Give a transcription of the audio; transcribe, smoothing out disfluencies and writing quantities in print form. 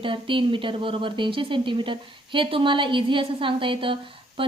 3 metre बरोबर 300 centimetre, हे तुम्हाला इझी असं सांगता येतं. पण